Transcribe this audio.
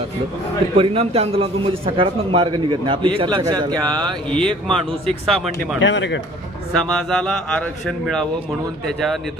तर परिणाम त्या आंदोलनातून म्हणजे सकारात्मक मार्ग निघत नाही. आपली चर्चा काय एक लक्षात झाली? घ्या, एक माणूस, एक सामान्य माणूस समाजाला आरक्षण मिळावं म्हणून त्याच्या नेतृत्वात.